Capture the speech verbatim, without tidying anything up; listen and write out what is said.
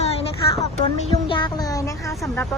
เลยนะคะ ออกรถไม่ยุ่งยากเลยนะคะสำหรับรถ